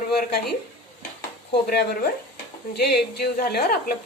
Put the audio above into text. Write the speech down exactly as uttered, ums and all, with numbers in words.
बरोबर काही खोबऱ्याबरोबर, म्हणजे एकजीव झाल्यावर आपलं.